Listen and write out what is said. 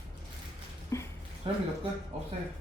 설미도 끝? 없어요.